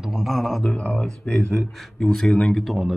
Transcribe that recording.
അതുകൊണ്ടാണ് അത് ആ സ്പേസ് യൂസ് ചെയ്യുന്നത് എനിക്ക് തോന്നുന്നത്.